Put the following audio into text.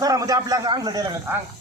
घरामध्ये आपल्या अंगलं द्यायला लागलं.